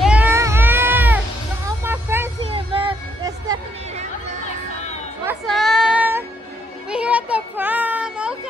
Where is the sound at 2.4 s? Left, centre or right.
Centre.